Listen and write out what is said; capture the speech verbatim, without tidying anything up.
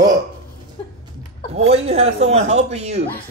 Boy, you have someone helping you.